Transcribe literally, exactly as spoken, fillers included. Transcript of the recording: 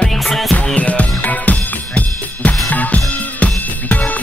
Makes us stronger.